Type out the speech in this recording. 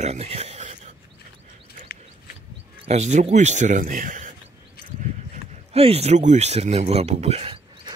А с другой стороны, а и с другой стороны бабы.